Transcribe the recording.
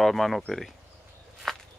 Al manoperei.